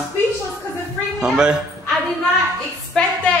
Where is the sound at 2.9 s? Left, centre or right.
Centre.